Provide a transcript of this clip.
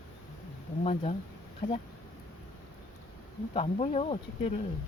못 만져. 가자. 또 안 벌려, 집게를.